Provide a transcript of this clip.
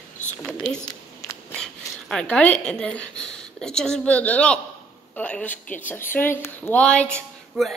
So open this. Alright, got it, and then let's just build it up. Alright, let's get some string. White, red.